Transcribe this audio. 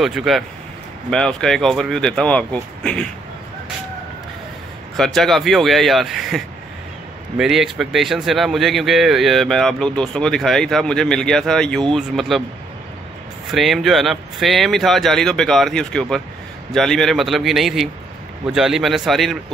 हो चुका है। मैं उसका एक ओवरव्यू देता हूँ आपको। ख़र्चा काफ़ी हो गया यार मेरी एक्सपेक्टेशन से ना मुझे, क्योंकि मैं आप लोग दोस्तों को दिखाया ही था, मुझे मिल गया था यूज़, मतलब फ्रेम जो है ना, फ्रेम ही था, जाली तो बेकार थी उसके ऊपर, जाली मेरे मतलब की नहीं थी। वो जाली मैंने सारी।